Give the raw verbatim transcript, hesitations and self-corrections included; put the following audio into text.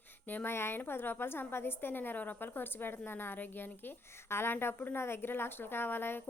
నేను మా ఆయన పది రూపాయలు సంపాదిస్తే నేను ఇరవై రూపాయలు ఖర్చు పెడుతున్నాను ఆరోగ్యానికి. అలాంటప్పుడు నా దగ్గర లక్షలు కావాలా?